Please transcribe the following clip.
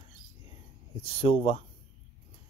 It's silver.